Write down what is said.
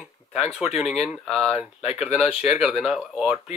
Thanks for tuning in and like कर देना, share कर देना और प्लीज।